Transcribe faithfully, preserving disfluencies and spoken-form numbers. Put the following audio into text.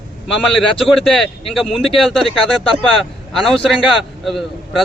మమ్మల్ని రెచ్చగొడితే ఇంకా ముందుకే వెళ్తుంది కథ తప్ప అనవసరంగా.